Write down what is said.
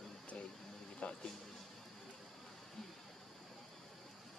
ត្រីមួយវាតទី។